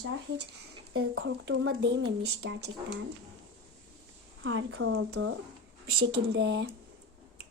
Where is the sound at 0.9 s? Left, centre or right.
Right.